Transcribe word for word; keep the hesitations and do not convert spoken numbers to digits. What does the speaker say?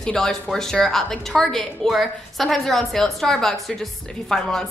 dollars for sure at like Target, or sometimes they're on sale at Starbucks, or just if you find one on